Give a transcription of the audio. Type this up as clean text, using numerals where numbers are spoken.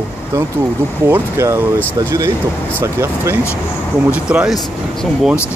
Tanto do Porto, que é esse da direita, que está aqui à frente, como de trás, são bondes que